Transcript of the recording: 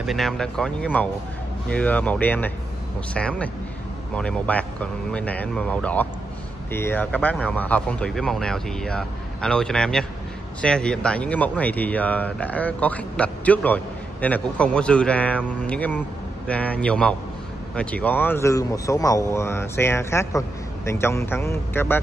Bên Nam đang có những cái màu như màu đen này, màu xám này, màu này màu bạc, còn bên này mà màu đỏ. Thì các bác nào mà hợp phong thủy với màu nào thì alo cho Nam nhé. Xe thì hiện tại những cái mẫu này thì đã có khách đặt trước rồi, nên là cũng không có dư ra những cái ra nhiều màu, chỉ có dư một số màu xe khác thôi, dành trong tháng các bác.